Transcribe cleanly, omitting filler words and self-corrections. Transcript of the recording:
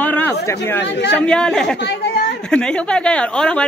और आप चमियाल है, नहीं हो पाएगा यार। और हमारे।